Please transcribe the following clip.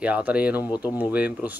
Já tady jenom o tom mluvím prostě.